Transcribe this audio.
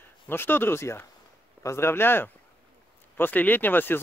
Ну что, друзья, поздравляю! После летнего сезона.